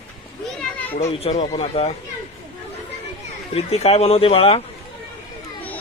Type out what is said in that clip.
पुढं विचारू आपण आता. प्रीती, काय बनवते बाळा?